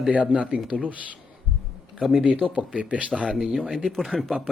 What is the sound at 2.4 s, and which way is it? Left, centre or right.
Speech, right.